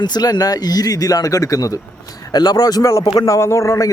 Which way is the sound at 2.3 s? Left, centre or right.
Left.